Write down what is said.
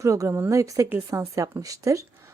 Programında yüksek lisans yapmıştır.